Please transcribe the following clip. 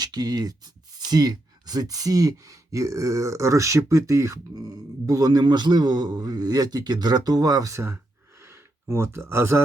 Ці за ці, і розщепити їх було неможливо, я тільки дратувався. От. А зараз.